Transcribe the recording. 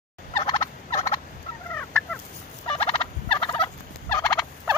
(no speech)